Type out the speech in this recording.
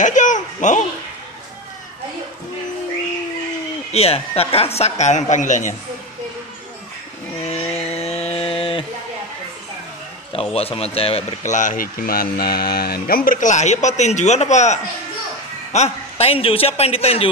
Aja, mau? Iya, Saka, Saka panggilannya. Cowok sama cewek berkelahi gimana? Kamu berkelahi apa tinjuan apa? Hah? Tinju? Siapa yang ditinju?